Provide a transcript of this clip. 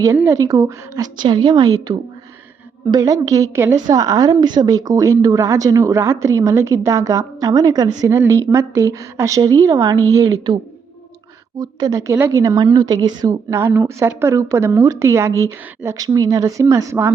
ಎಲ್ಲರಿಗೂ ಆಶ್ಚರ್ಯವಾಯಿತು. ಬೆಳಗ್ಗೆ ಕೆಲಸ ಆರಂಭಿಸಬೇಕು ಎಂದು ರಾಜನು ರಾತ್ರಿ ಮಲಗಿದ್ದಾಗ ಅವನ ಕನಸಿನಲ್ಲಿ ಮತ್ತೆ ಅಶರೀರವಾಣಿ ಹೇಳಿತು. ಹುತ್ತದ ಕೆಳಗಿನ ಮಣ್ಣು ತೆಗೆಸು, ನಾನು ಸರ್ಪರೂಪದ ಮೂರ್ತಿಯಾಗಿ ಲಕ್ಷ್ಮೀ ನರಸಿಂಹಸ್ವಾಮಿ.